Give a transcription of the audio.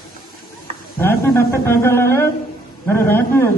రాఖీ మొత్తం పైకి వెళ్ళాలి. మరి రాఖీ.